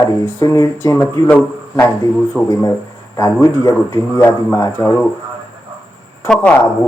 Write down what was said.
တွေဆွေးနွေးခြင်းမပြုလုပ်နိုင်သေးဘူးဆိုပေမဲ့ဒါလူဝစ်ဒီယက်ကိုဒီနွေရာသီမှာကျွန်တော်တို့ထွက်ခွာဖို့။